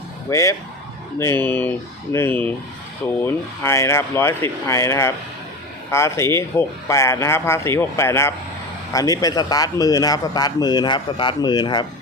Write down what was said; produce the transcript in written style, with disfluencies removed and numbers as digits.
เวฟ110i นะครับ110i นะครับ ภาษี68นะครับ ภาษี68นะครับ อันนี้เป็นสตาร์ทมือนะครับ สตาร์ทมือนะครับ สตาร์ทมือนะครับ